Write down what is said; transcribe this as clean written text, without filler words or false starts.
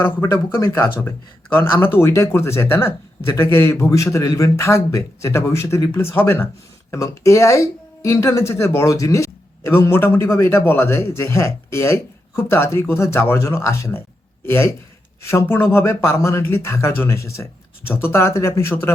খুব একটা বোকামির কাজ হবে, কারণ আমরা তো ওইটাই করতে চাই, তাই না? যেটাকে ভবিষ্যতে রেলিভেন্ট থাকবে, যেটা ভবিষ্যতে রিপ্লেস হবে না। এবং এআই ইন্টারনেট চেয়ে বড় জিনিস, এবং মোটামুটিভাবে এটা বলা যায় যে হ্যাঁ, এআই খুব তাড়াতাড়ি কোথাও যাওয়ার জন্য আসে নাই, এআই সম্পূর্ণভাবে পার্মানেন্টলি থাকার জন্য এসেছে। যত তাড়াতাড়ি আপনি সত্যটা